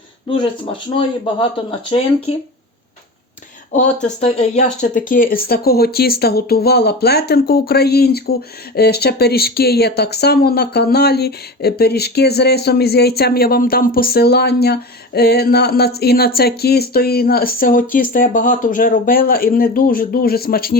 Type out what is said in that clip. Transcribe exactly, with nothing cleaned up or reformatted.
Дуже смачної, багато начинки. От я ще таки з такого тіста готувала плетенку українську, ще пиріжки є так само на каналі, пиріжки з рисом і з яйцем, я вам дам посилання на, на, і на це тісто, і на, з цього тіста я багато вже робила, і вони дуже-дуже смачні.